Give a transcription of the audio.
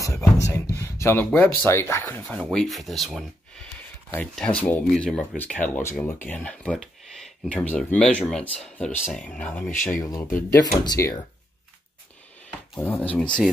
About the same. So on the website, I couldn't find a weight for this one. I have some old Museum Replicas catalogs I can look in, but in terms of measurements, they're the same. Now let me show you a little bit of difference here. Well, as we can see,